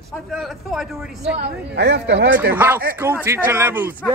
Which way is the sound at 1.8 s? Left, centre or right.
Right.